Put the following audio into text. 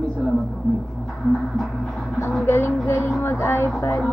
Salamat po, Mayor. Ang galing-galing mag-iPad.